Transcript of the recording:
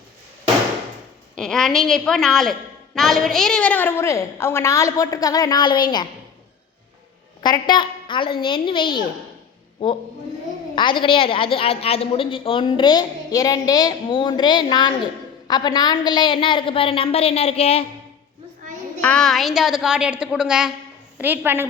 நீங்கள் இப்போ நாலு நாலு இரு, வேறு வர ஒரு அவங்க நாலு போட்டிருக்காங்களே, நாலு வைங்க. கரெக்டாக எண்ணி வை. ஓ, அது கிடையாது. அது முடிஞ்சு. 1, 2, 3, 4. அப்போ நான்கில் என்ன இருக்குது பாரு. நம்பர் என்ன இருக்குது? ஐந்தாவது கார்டு எடுத்து கொடுங்க. ரீட் பண்ணுங்க.